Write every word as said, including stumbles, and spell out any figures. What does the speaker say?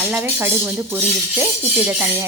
நல்லாவே கடுகு வந்து பொரிஞ்சிருச்சு. இப்போ இதை தனியாக.